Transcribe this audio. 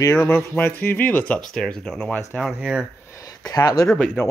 Remote for my TV that's upstairs. I don't know why it's down here. Cat litter, but you don't